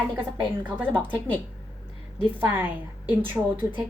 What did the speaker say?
นี่ก็จะเป็นเขาก็จะบอกเทคนิค define intro to.